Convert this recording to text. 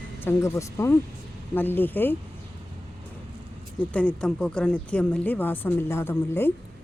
சங்கு புஷ்பம், மல்லிகை, நித்த நித்தம் பூக்கிற நித்திய மல்லி, வாசம் இல்லாத முல்லை.